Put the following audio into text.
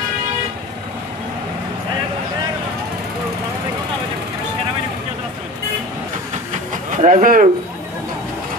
Raju.